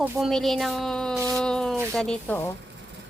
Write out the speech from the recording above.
Bumili ng ganito, oh.